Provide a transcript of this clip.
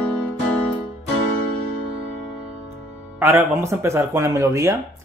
Ahora vamos a empezar con la melodía.